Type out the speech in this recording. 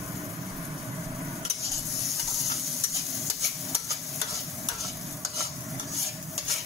(no speech)